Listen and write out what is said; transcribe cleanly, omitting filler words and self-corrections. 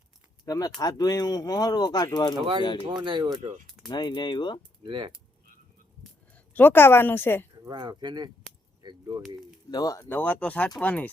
તમે ખાધું એ હું હોહરવો કાઢવાનો છે. સવારે ફોન આવ્યો હતો. નહીં નહીં હો. લે. રોકાવાનું છે. વાહ, છે ને એક ડોહી. દવા તો છાંટવાની.